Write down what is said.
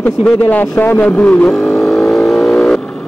Che si vede la Xiaomi al buio.